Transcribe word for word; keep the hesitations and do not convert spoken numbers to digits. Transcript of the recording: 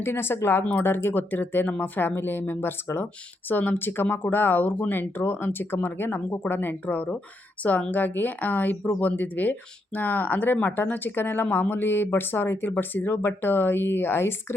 Continuous ಆಗಿ vlog ನೋಡೋರಿಗೆ ಗೊತ್ತಿರುತ್ತೆ ನಮ್ಮ ಫ್ಯಾಮಿಲಿ ಮೆಂಬರ್ಸ್ಗಳು. ಸೊ ನಮ್ಮ ಚಿಕ್ಕಮ್ಮ ಕೂಡ ಅವ್ರಿಗೂ ನೆಂಟರು, ನಮ್ಮ ಚಿಕ್ಕಮ್ಮರಿಗೆ ನಮಗೂ ಕೂಡ ನೆಂಟರು ಅವರು. ಸೊ ಹಂಗಾಗಿ ಇಬ್ಬರು ಬಂದಿದ್ವಿ. ಅಂದರೆ ಮಟನ್ ಚಿಕನ್ ಎಲ್ಲ ಮಾಮೂಲಿ ಬಡಿಸೋ ರೀತಿಲಿ ಬಡಿಸಿದ್ರು. ಬಟ್ ಈ ಐಸ್ ಕ್ರೀಮ್.